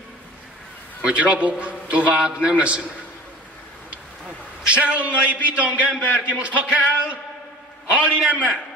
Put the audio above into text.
Hogy rabok tovább nem leszünk. Sehonnai bitang ember, ki most, ha kell, halni nem mer.